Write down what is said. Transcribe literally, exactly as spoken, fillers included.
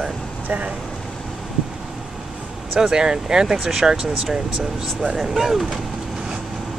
Say hi. So is Aaron. Aaron thinks there's sharks in the stream, so just let him go.